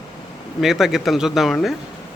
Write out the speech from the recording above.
మిగతా గిత్తలు చూద్దామండి.